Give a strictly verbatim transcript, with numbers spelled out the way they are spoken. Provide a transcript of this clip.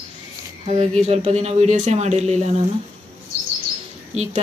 ಹಾಗಾಗಿ ಸ್ವಲ್ಪ ದಿನ ವೀಡಿಯೋಸೇ ಮಾಡಿರಲಿಲ್ಲ ನಾನು. ಈಗ.